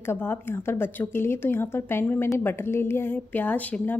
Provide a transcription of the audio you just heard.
कबाब यहाँ पर बच्चों के लिए। तो यहाँ पर पैन में मैंने बटर ले लिया है, प्याज, शिमला।